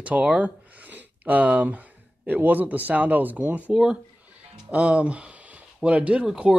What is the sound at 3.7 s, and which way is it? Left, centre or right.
Speech, centre.